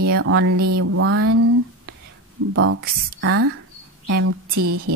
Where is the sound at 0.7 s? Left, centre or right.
Right.